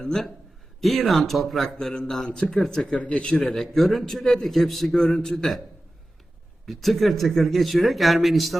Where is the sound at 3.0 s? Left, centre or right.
Left.